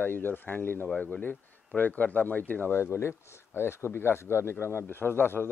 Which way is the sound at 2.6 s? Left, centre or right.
Left.